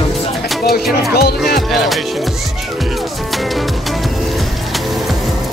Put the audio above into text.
Potion of golden apple. Animation is cheeks.